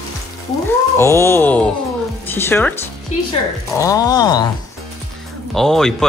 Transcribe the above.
오, 티셔츠? 티셔츠. 오, 이뻐요.